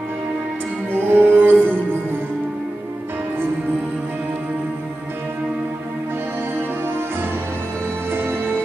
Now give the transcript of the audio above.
To more than I can be.